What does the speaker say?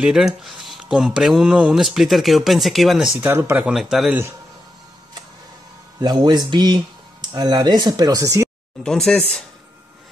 Compré un splitter que yo pensé que iba a necesitarlo para conectar la USB a la de esa, pero se sigue. Entonces,